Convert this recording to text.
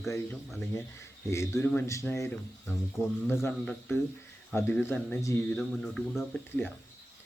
അല്ലെങ്കിൽ ഏതൊരു മനുഷ്യനായാലും നമുക്കൊന്ന് കണ്ടിട്ട് അതിൽ തന്നെ ജീവിതം മുന്നോട്ട് കൊണ്ടുപോകാൻ പറ്റില്ല.